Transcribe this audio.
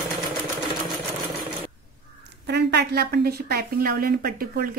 Front पार्टला आपण जशी piping लावली आणि पट्टी फोल्ड.